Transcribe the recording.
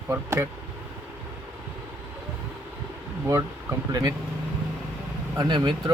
Perfect board complete. અને મિત્રો.